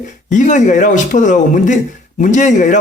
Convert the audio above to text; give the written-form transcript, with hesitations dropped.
이건희가 일하고 싶어서 가고 문재인이가 일하고.